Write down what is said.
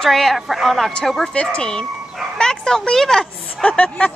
On October 15th. Max, don't leave us.